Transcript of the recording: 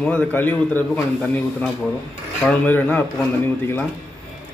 அதை கழுவி ஊற்றுறப்ப கொஞ்சம் தண்ணி ஊற்றினா போதும். குழம்பு மாதிரி வேணால் அப்போ கொஞ்சம் தண்ணி ஊற்றிக்கலாம்.